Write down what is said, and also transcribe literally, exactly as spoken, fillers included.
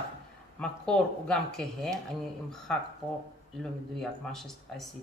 מקור הוא גם כהה, אני אמחק פה, לא מדויק מה שעשיתי.